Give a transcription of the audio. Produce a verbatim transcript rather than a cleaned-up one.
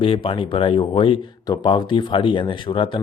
પાણી ભરાયું હોય તો પાવતી ફાડી અને સુરાતન.